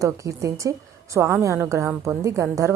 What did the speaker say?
కీర్తించి స్వామి అనుగ్రహం పొంది గంధర్వ.